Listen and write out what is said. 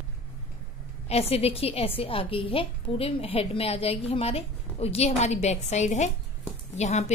ऐसे देखिए, ऐसे आ गई है, पूरे हेड में आ जाएगी हमारे। और ये हमारी बैक साइड है, यहाँ पे।